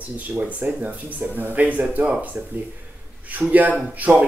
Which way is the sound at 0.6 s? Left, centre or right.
Right.